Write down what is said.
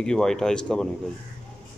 की white eyes का बनेगा जी।